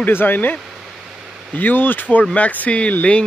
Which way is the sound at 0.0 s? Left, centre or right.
Left.